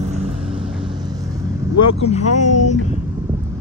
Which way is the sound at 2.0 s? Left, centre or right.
Centre.